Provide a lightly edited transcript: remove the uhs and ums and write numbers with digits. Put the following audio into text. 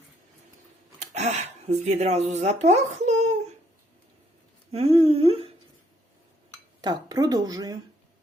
Ах, відразу запахло. Так, продовжую.